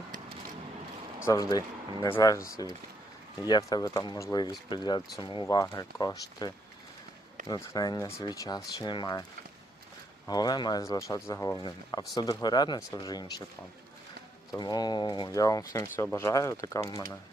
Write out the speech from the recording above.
Завжди, незалежно від, є в тебе там можливість приділяти цьому уваги, кошти, натхнення, свій час чи немає. Головне має залишатися головним, а все другорядне — це вже інший план. Тому я вам всім всього бажаю, така в мене.